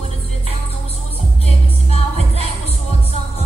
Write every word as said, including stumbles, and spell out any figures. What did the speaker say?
我的倔强，当我说声对不起吧，我还在我说唱。